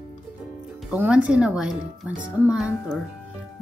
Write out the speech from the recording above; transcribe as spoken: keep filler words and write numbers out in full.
Kung once in a while, like once a month or